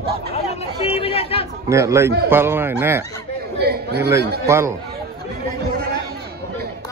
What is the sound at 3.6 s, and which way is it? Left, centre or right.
Speech, right.